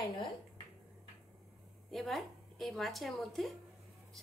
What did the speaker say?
Oil. এবার এই মাছের মধ্যে।